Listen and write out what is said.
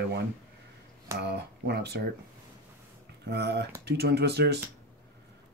One Upstart, two Twin Twisters.